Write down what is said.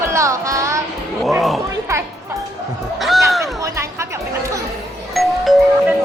คนหล่อครับ ผู้ใหญ่ อยากเป็นโคนันครับอยากเป็นนักสืบ